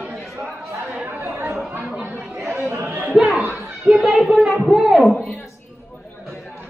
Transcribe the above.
Ya, ¿quién va a ir con la Jo?